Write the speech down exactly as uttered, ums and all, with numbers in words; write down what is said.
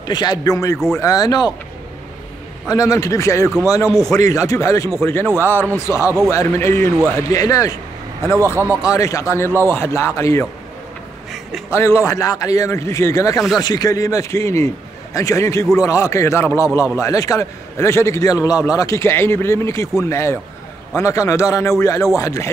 اش عندهم يقول؟ أنا أنا ما نكذبش عليكم، أنا مخرج، عرفتي بحالاش مخرج؟ أنا وعار من الصحابة وعار من اي واحد. اللي علاش؟ أنا واخا ما قاريش عطاني الله واحد العقلية، عطاني الله واحد العقلية، ما نكذبش عليك. أنا كنهضر شي كلمات كاينين، عند شي وحدين كيقولوا راه كيهضر بلا بلا بلا. علاش كان علاش هذيك ديال بلا بلا؟ راه كي كيعيني باللي مني كيكون معايا. أنا كنهضر أنا وياه على واحد.